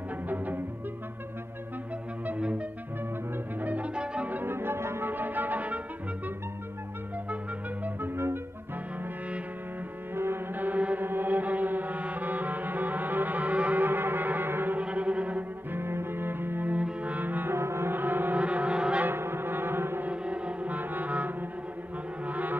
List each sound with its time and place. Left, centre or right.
2.2 s music: right
3.6 s music: right
4.3 s music: right
5.1 s music: right
10.1 s music: right
14.8 s music: right
15.7 s cello: right
16.8 s music: right
18.4 s music: right
19.0 s music: right
20.1 s music: right
22.2 s foghorn: right